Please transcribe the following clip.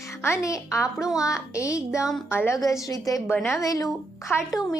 અને આપણું આ એકદમ અલગ જ રીતે બનાવેલું ખાટું.